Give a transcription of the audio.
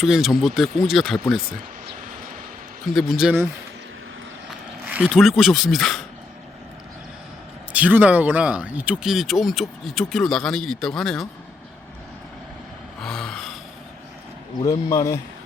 쪽에 있는 전봇대 꽁지가 달 뻔했어요. 근데 문제는 이 돌릴 곳이 없습니다. 뒤로 나가거나 이쪽 길이 좀 이쪽 길로 나가는 길이 있다고 하네요. 아, 오랜만에.